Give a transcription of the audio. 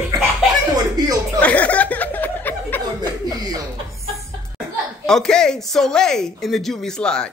She's doing heel toe. On the heels. Okay, Soleil in the juvie slide.